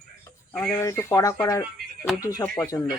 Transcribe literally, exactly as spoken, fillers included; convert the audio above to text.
আমাদের বাড়ি একটু কড়া কড়া রুটি সব পছন্দ।